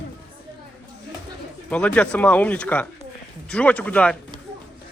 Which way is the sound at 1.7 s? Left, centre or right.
Centre.